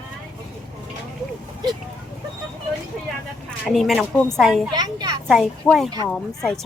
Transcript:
อันนี้แม่น้องภูมิใส่กล้วยหอมใส่